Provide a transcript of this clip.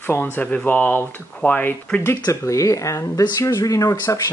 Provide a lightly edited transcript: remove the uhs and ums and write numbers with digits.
Phones have evolved quite predictably, and this year is really no exception.